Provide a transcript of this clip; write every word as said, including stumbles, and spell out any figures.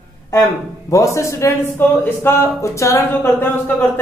M. बहुत से student इसको इसका उच्चारण जो करते हैं उसका करते